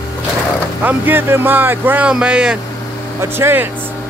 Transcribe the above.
I'm giving my ground man a chance.